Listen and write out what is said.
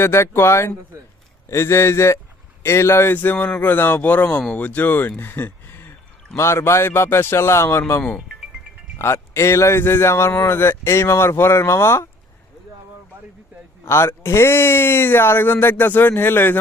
দেখ কয়েন, এই যে এইলা হয়েছে মনে করে আমার বড় মামু, বুঝছুন? মার ভাই বাপের শালা আমার মামু। আর এইলা হয়েছে যে আমার মনে হয় যে এই মামার পরের মামা। আর এই যে আরেকজন দেখতেছেন, হেল হয়েছে।